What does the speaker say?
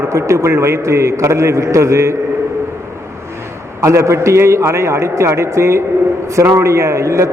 பெட்டிக்குள் வைத்து கடலில் விட்டது. அந்த பெட்டியை அலை அடித்து அடித்து ஃபிரௌனுடைய.